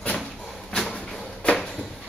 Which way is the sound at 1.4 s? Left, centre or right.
Left.